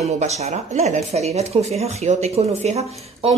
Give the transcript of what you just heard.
مباشرة، لا لا، الفرينة تكون فيها خيوط، يكونوا فيها.